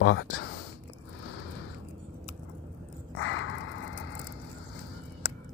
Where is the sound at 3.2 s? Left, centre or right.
Left.